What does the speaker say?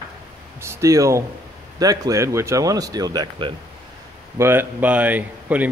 steel deck lid, which I want a steel deck lid, but by putting